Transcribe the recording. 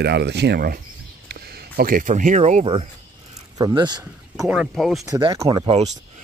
Get out of the camera. Okay, from here over, from this corner post to that corner post,